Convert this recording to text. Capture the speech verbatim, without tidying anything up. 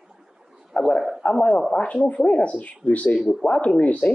Agora, a maior parte não foi essa dos seis mil, quatro mil e cem.